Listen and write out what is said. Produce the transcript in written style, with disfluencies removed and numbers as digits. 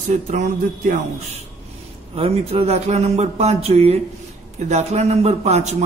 3/2. હવે મિત્ર, દાખલા નંબર 5 જોઈએ કે દાખલા નંબર 5માં.